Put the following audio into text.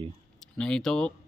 नहीं तो।